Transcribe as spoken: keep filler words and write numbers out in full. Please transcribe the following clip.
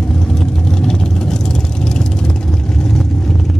(no speech)